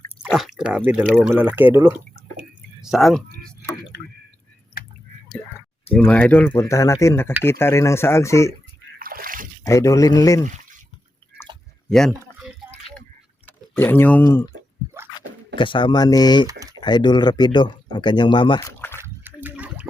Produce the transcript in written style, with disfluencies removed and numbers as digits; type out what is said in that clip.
Ah, grabe, dalawa malalaki, idol, oh. Saang. Yung mga idol, puntahan natin. Nakakita rin ng saang si Idol Linlin. Yan. Yan yung kasama ni Idol Rapido, ang kanyang mama.